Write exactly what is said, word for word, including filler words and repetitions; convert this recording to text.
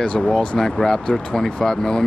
Is a Walsnack Raptor twenty-five millimeter.